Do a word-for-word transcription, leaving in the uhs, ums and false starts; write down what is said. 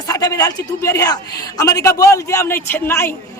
সাটা বের হালছি, তুই বের হ্যাঁ, আমাদেরকে বল যে আমরা নাই।